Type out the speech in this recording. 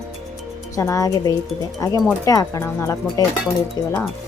ಚೆನ್ನಾಗಿ ಬೇಯ್ತಿದೆ. ಹಾಗೆ ಮೊಟ್ಟೆ ಹಾಕೋಣ, ಒಂದು 4 ಮೊಟ್ಟೆ ಎತ್ಕೊಂಡಿರ್ತೀವಲ್ಲ.